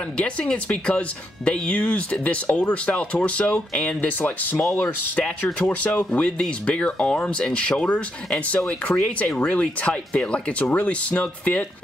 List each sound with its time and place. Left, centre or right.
0.2 s speech: centre